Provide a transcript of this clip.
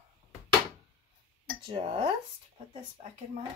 Just put this back in my